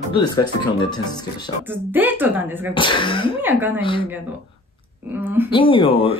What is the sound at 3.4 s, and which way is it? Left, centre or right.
Speech, centre.